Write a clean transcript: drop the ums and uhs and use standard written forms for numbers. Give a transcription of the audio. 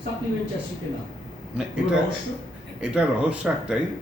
Supplement চার্জশিটে নাম? না, এটা রহস্য? এটা রহস্য একটাই।